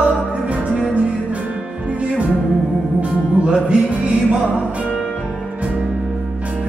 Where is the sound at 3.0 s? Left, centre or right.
Right.